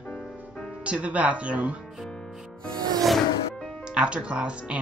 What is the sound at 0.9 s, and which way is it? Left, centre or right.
Speech, right.